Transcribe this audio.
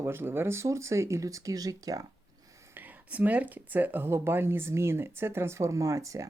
Важливе ресурси і людське життя. Смерть – це глобальні зміни, це трансформація.